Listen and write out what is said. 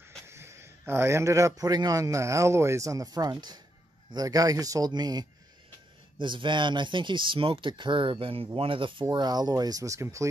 I ended up putting on the alloys on the front. The guy who sold me this van, I think he smoked a curb and one of the four alloys was completely